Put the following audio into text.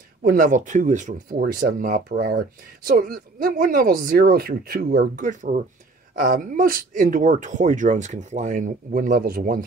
Wind level 2 is from 4 to 7 mile per hour. So wind level 0 through 2 are good for most indoor toy drones can fly in wind levels 1